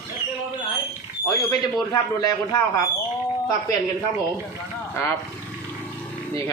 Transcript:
อ๋ออยู่เพชรบูรณ์ครับ ดูแลคนเฒ่าครับสับเปลี่ยนกันครับผม ครับ นี่ครับ